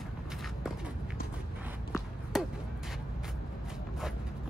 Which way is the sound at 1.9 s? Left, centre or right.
Centre.